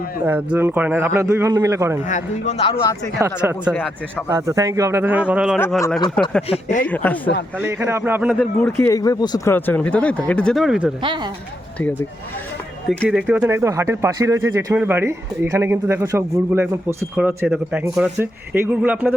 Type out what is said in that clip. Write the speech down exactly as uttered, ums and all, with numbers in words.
আহ, দুজন করেন, আর আপনারা দুই বন্ধু মিলে করেন? হ্যাঁ, দুই বন্ধু আরো আছে এখানে, দাদা আচ্ছা আচ্ছা বসে আছে সবাই। আচ্ছা, thank you, আপনাদের সঙ্গে কথা হলো, অনেক ভালো লাগলো। এই খুব ভালো। তাহলে এখানে আপনার আপনাদের গুড় কি এইভাবে প্রস্তুত করা হচ্ছে এখানে ভিতরে? তো একটু যেতে পারি ভিতরে? হ্যাঁ হ্যাঁ। ঠিক আছে। দেখতে দেখতে পাচ্ছেন একদম হাটের পাশেই রয়েছে জেঠিমার বাড়ি। এখানে কিন্তু দেখো সব গুড়গুলো একদম প্রস্তুত করা হচ্ছে, দেখো প্যাকিং করা হচ্ছে। এই গুড়গুলো আপনাদের।